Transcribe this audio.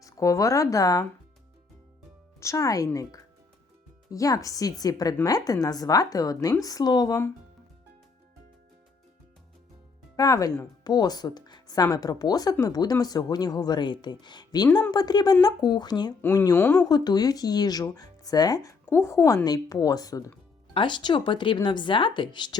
Сковорода, чайник. Як всі ці предмети назвати одним словом? Правильно, посуд. Саме про посуд ми будемо сьогодні говорити. Він нам потрібен на кухні, у ньому готують їжу. Це кухонний посуд. А що потрібно взяти, щоб